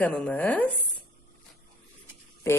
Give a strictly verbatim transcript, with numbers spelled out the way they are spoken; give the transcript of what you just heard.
Rakamımız.